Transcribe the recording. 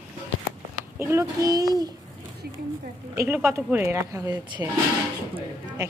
এগুলো কি? এগুলো কত করে রাখা হয়েছে?